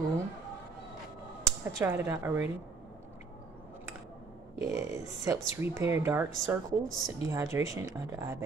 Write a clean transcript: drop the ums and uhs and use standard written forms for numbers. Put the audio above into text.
I tried it out already. Yes, helps repair dark circles, dehydration, under eye.